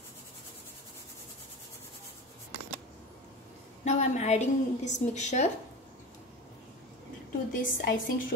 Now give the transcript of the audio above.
Now I am adding this mixture to this icing